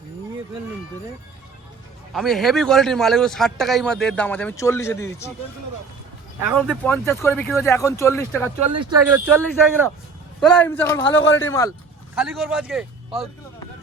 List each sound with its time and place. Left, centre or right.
2.1 s speech: centre
6.5 s speech: centre
8.4 s speech: centre
10.4 s speech: centre
11.0 s a man's voice: left
12.1 s speech: centre